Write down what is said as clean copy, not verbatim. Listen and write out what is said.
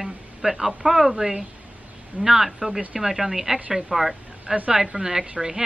But I'll probably not focus too much on the x-ray part, aside from the x-ray head.